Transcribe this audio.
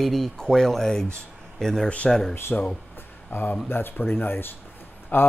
80 quail eggs in their setters. So that's pretty nice.